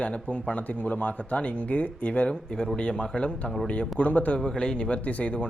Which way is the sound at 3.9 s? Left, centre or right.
Left.